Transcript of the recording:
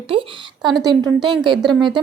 తను తింటుంటే ఇంకా ఇద్దరం అయితే.